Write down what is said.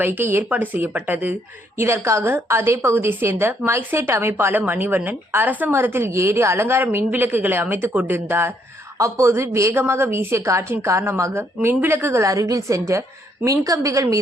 வைக்க ஏற்பாடு செய்யப்பட்டது. இதற்காக அதே பகுதியை சேர்ந்த மைக்செட் அமைப்பாளர் மணிவண்ணன் அரச மரத்தில் ஏறி அலங்கார மின்விளக்குகளை அமைத்துக் கொண்டிருந்தார். அப்போது வேகமாக வீசிய காற்றின் காரணமாக மின்விளக்குகள் அருகில் சென்ற மின்கம்பிகள் மீது